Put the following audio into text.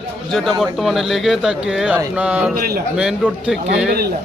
যেটা বর্তমানে লেগে থাকে আপনার মেইন রোড থেকে।